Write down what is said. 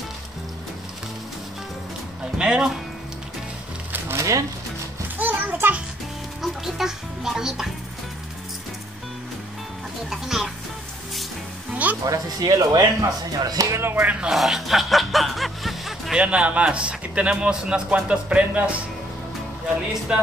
Ahí mero. Muy bien. Y le vamos a echar un poquito de aromita. Poquito, así mero. Muy bien. Ahora sí sigue lo bueno, señores, sigue lo bueno. Mira nada más, aquí tenemos unas cuantas prendas ya listas.